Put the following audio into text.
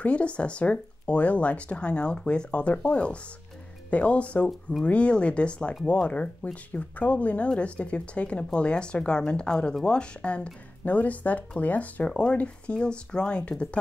Predecessor, oil likes to hang out with other oils. They also really dislike water, which you've probably noticed if you've taken a polyester garment out of the wash and noticed that polyester already feels dry to the touch.